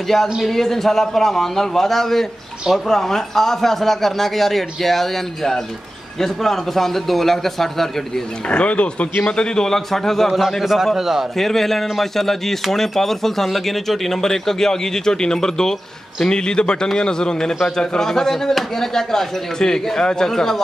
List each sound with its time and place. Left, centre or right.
0.4 s speech: centre
8.5 s speech: left
9.2 s speech: centre
10.3 s a man's voice: centre
11.3 s a man's voice: centre